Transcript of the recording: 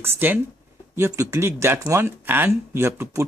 X10. You have to click that one and you have to put